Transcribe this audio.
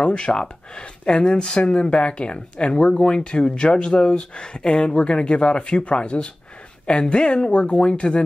Own shop and then send them back in. And we're going to judge those, and we're going to give out a few prizes. And then we're going to then